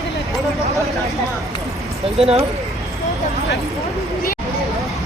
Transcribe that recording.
ತೆಗ್ದೇನಾ?